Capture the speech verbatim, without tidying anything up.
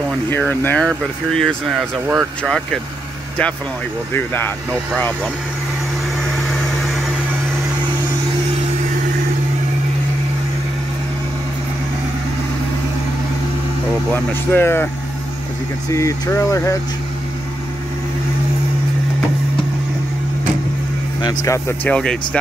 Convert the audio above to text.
Going here and there, but if you're using it as a work truck, it definitely will do that, no problem. Little blemish there. As you can see, trailer hitch. And then it's got the tailgate step.